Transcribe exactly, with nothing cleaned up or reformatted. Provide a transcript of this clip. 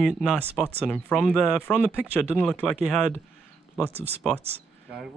Nice spots on him. From the from the picture, it didn't look like he had lots of spots.